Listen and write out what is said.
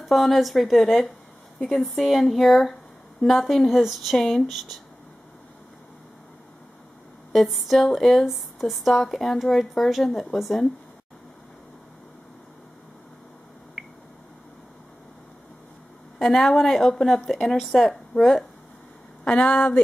Phone is rebooted. You can see in here nothing has changed. It still is the stock Android version that was in. And now when I open up the Intercept root, I now have the